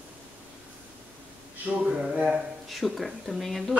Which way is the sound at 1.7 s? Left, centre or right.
Right.